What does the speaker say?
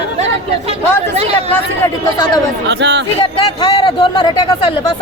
Cigarette খা, cigarette তো চাঁদাবাজি। আচ্ছা। সিগারেট খা, খায় আর দৌড় মারে, টাকা চাইলে।